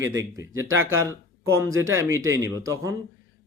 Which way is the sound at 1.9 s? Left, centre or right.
Centre.